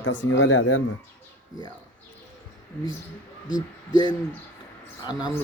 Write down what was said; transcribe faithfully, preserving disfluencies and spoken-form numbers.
Arkasını öyle değil mi? Ya biz dipten anamız.